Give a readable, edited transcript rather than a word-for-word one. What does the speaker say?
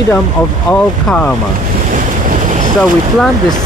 Freedom of all karma. So we plant this.